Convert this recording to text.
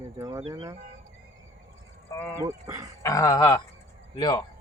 જવા દે ને. હા, લ્યો.